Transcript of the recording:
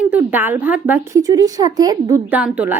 কিন্তু ডাল ভাত বা খিচুড়ির সাথে দুর্দান্ত লাগে।